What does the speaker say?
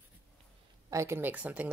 I can make something.